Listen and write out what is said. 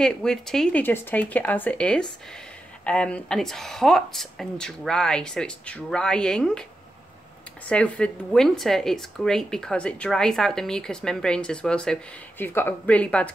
It with tea, they just take it as it is. And it's hot and dry, so it's drying. So for winter, it's great because it dries out the mucous membranes as well. So if you've got a really bad